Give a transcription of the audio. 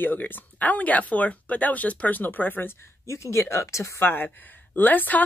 Yogurts. I only got 4, but that was just personal preference. You can get up to 5. Let's talk.